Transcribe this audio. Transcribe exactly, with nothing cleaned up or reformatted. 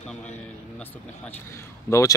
Нам і в наступних матчах. Долуча-